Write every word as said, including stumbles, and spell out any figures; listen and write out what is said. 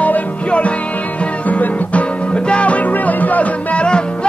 Impurities, but, but now it really doesn't matter.